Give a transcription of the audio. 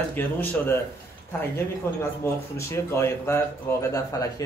گرون شده. تهیه می‌کنیم از مرغ فروشی قایقور واقع در فلکه.